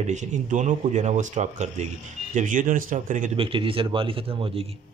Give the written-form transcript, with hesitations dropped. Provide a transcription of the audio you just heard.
इन दोनों को जो है ना वो स्टॉप कर देगी। जब ये दोनों स्टॉप करेंगे तो bacteria cell wall ही ख़त्म हो जाएगी।